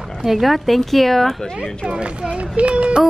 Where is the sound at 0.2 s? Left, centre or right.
Centre.